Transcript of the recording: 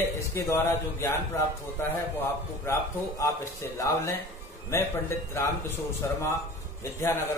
इसके द्वारा जो ज्ञान प्राप्त होता है वो आपको प्राप्त हो, आप इससे लाभ लें। मैं पंडित रामकिशोर शर्मा, विद्यानगर।